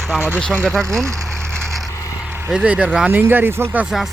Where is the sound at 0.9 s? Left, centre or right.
Right.